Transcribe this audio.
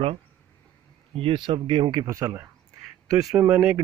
ये सब गेहूं की फसल है। तो इसमें मैंने एक